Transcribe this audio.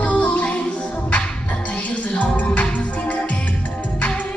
Left the heels at home, I'm on my sneaker game.